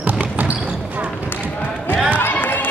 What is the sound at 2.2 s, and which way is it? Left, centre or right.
Basketball bounce, left.